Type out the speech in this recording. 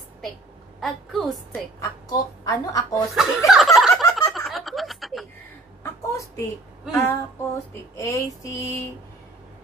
Acoustic. Ako, ano? Acoustic? Acoustic. Acoustic. Acoustic. A, C,